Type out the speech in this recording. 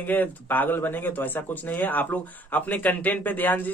पागल बनेंगे, तो ऐसा कुछ नहीं है। आप लोग अपने कंटेंट पे ध्यान दीजिए।